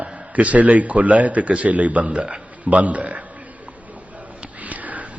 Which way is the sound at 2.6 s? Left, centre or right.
Right.